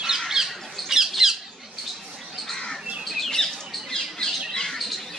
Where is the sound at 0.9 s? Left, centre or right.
Centre.